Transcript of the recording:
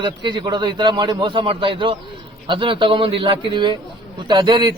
10 KG ಕೊಡೋದು, ಈ ತರ ಮಾಡಿ ಮೋಸ ಮಾಡ್ತಾ ಇದ್ರು. ಅದನ್ನ ತಗೊಂಬಂದು ಇಲ್ಲಿ ಹಾಕಿದೀವಿ. ಮತ್ತೆ ಅದೇ ರೀತಿ.